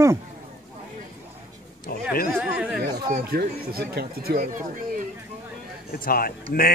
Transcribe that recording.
Oh, it depends. Yeah, that's what I'm curious. Does it count to 2 out of 3? It's hot.